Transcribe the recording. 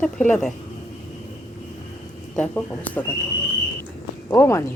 ফেলে দেয়। দেখো অবস্থা দেখো। ও মানি।